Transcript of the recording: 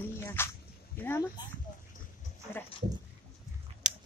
Y nada más. Gracias.